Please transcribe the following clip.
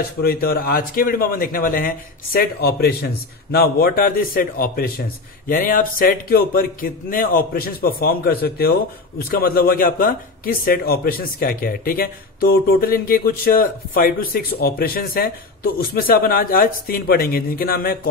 पुरोहित और आज के वीडियो में अपन देखने वाले हैं set operations. Now what are the set operations, यानी आप सेट के ऊपर कितने ऑपरेशंस परफॉर्म कर सकते हो, उसका मतलब हुआ कि आपका कि सेट ऑपरेशंस क्या क्या है। ठीक है, तो टोटल इनके कुछ 5 to 6 operations हैं, तो उसमें से अपन आज 3 पढ़ेंगे जिनके नाम है।